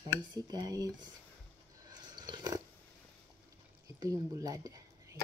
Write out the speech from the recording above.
Spicy, guys. Ito yung bulad.